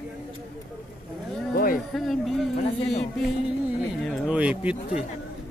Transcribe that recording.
Boy. Habibi. Uy, 50.